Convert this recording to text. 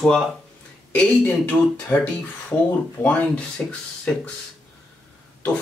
हुआ 8 into 34.66, तो।